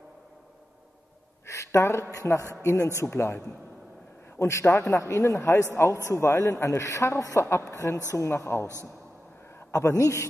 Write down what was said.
Stark nach innen zu bleiben. Und stark nach innen heißt auch zuweilen eine scharfe Abgrenzung nach außen. Aber nicht,